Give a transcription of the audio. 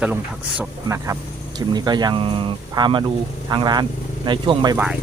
ตะลุงผักสดนะครับคลิปนี้ก็ยังพามาดูทางร้านในช่วงบ่าย